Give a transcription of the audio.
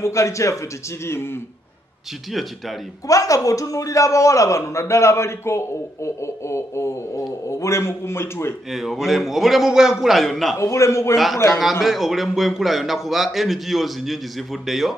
Mu culture yaffe tekiriimu. Kiti ekitaliimu? Kubanga bw'otunuulira abawala bano, naddala abaliko obulemu ku mitwe. Obulemu bw'enkula yonna. Obulemu bw'enkula. Kaŋŋambe obulemu bw'enkula yonna, kuba NGOs nyingi zivuddeyo.